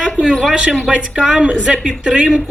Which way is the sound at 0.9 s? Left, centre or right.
Right.